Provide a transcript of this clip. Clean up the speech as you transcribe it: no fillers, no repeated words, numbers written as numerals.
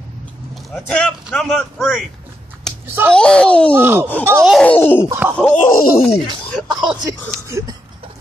Attempt number 3. Oh! Oh! Oh! Oh, Jesus.